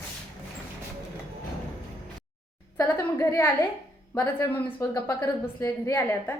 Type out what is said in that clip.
चला तर मग घरी आले, बराच वेळ मम्मीसोबत गप्पा करत बसले, घरी आले आता.